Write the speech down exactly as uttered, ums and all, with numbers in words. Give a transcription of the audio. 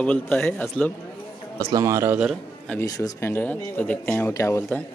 बोलता है असलम। असलम आ रहा उधर, अभी शूज़ पहन रहा है, तो देखते हैं वो क्या बोलता है।